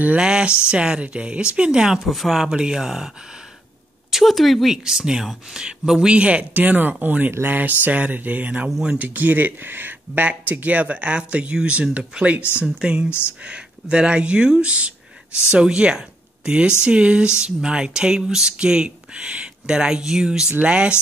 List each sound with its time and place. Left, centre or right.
0.2 s speech: centre
2.0 s a woman's voice: centre
4.1 s a woman's voice: centre
4.8 s speech: centre